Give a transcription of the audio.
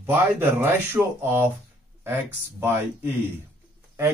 By the ratio of x by a.